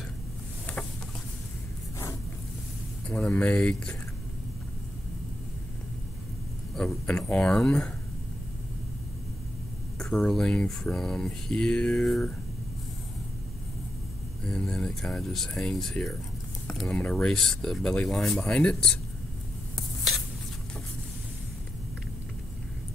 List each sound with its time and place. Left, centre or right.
3.2 s speech: left
6.7 s a sound: centre
7.1 s speech: centre
10.1 s speech: centre
14.4 s speech: centre